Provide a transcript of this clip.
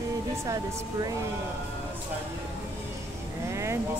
These are the spray. And this